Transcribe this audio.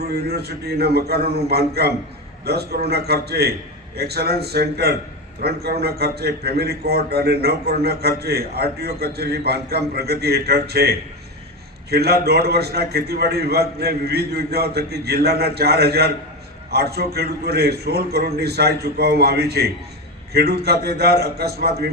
યુનિવર્સિટીના મકાનોનું બાંધકામ 10 કરોડના ખર્ચે, એક્સલન્સ સેન્ટર 3 કરોડના ખર્ચે, ફેમિલી કોર્ટ અને 9 કરોડના ખર્ચે આરટીઓ કચેરી બાંધકામ પ્રગતિ હેઠળ છે. છેલ્લા દોઢ વર્ષના ખેતીવાડી વિભાગને વિવિધ યોજનાઓ થકી જિલ્લાના 4800 ખેડૂતોને 16 કરોડની સહાય ચૂકવવામાં આવી છે. ખેડૂત ખાતેદાર અકસ્માત વીમા.